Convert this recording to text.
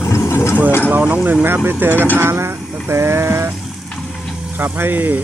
โชเฟอร์ของเราน้องหนึ่งนะครับไม่เจอกันนานแล้วตั้งแต่ ขับให้